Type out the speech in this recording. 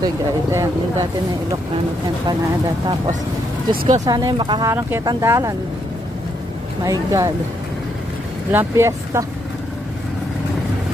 Ito guys, ayan, yung dati na Ilocano Empanada. Tapos, Diyos ko, sana yung makaharang kay Tandalan. My God. Lang piyesta.